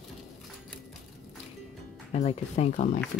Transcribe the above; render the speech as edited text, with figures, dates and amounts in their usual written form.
I'd like to thank all my subscribers.